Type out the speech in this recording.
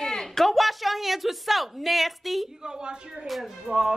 Go wash your hands with soap, nasty. You go wash your hands, vlog.